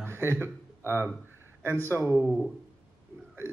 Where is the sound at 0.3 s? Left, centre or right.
Right.